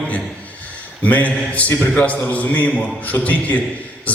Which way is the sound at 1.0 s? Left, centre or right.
Left.